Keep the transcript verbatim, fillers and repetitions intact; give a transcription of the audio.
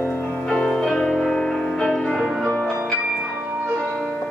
(no speech)